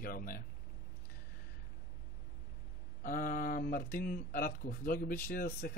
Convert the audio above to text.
Играл нея. Мартин Радков. Доги, обичаш ли да се